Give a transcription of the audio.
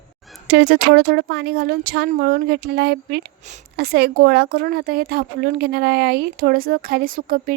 तर इथं थोडं थोडं पाणी घालून छान मळून घेतलेलं आहे पीठ. असं एक गोळा करून आता हे थापलून घेणार आहे आई. थोडंसं खाली सुकं पीठ.